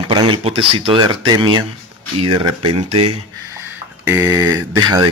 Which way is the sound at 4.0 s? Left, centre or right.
Centre.